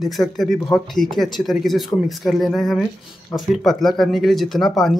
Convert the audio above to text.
देख सकते हैं अभी बहुत ठीक है, अच्छे तरीके से इसको मिक्स कर लेना है हमें। और फिर पतला करने के लिए जितना पानी।